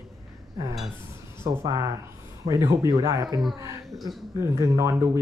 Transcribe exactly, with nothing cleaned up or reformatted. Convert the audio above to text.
อ่าโซฟาไว้ดูวิวได้ครับเป็น กึ่งกึ่งนอนดูวิว